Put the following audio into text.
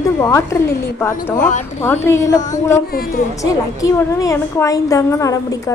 வந்து water lily பார்த்தோம். Water லில்லியில் பூலாம் பூத்துருந்துச்சு. Lucky உடனே எனக்கு வாங்கித்தாங்கன்னு அடம்பிடிக்க.